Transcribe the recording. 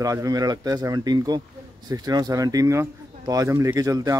राजवे मेरा लगता है 17 को, 16 और 17 का। तो आज हम लेके चलते हैं।